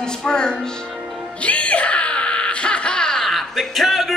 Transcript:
Spurs. Yeehaw! Ha ha! The Calgary